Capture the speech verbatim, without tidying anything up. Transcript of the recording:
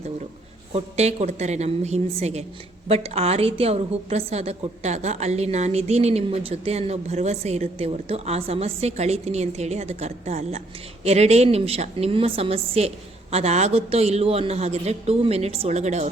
ಅವರು ಕೊಟ್ಟೇ ಕೊಡ್ತಾರೆ ನಮ್ಮ ಹಿಂಸೆಗೆ. ಬಟ್ ಆ ರೀತಿ ಅವರು ಹೂಪ್ರಸಾದ ಕೊಟ್ಟಾಗ ಅಲ್ಲಿ ನಾನಿದ್ದೀನಿ ನಿಮ್ಮ ಜೊತೆ ಅನ್ನೋ ಭರವಸೆ ಇರುತ್ತೆ ಹೊರತು ಆ ಸಮಸ್ಯೆ ಕಳೀತೀನಿ ಅಂತ ಹೇಳಿ ಅದಕ್ಕೆ ಅರ್ಥ ಅಲ್ಲ. ಎರಡೇ ನಿಮಿಷ ನಿಮ್ಮ ಸಮಸ್ಯೆ ಅದಾಗುತ್ತೋ ಇಲ್ವೋ ಅನ್ನೋ ಹಾಗಿದ್ರೆ ಟೂ ಮಿನಿಟ್ಸ್ ಒಳಗಡೆ ಅವರು.